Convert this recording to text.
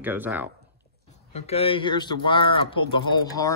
Goes out. Okay, here's the wire. I pulled the whole harness.